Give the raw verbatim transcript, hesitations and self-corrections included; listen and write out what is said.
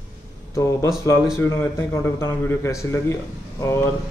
तो बस फिलहाल इस वीडियो में इतना ही। कमेंट बताना वीडियो कैसी लगी और।